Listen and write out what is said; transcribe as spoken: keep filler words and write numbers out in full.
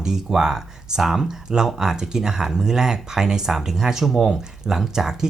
ดีกว่า สาม เราอาจจะกินอาหารมื้อแรกภายใน สามถึงห้า ชั่วโมง หลังจากที่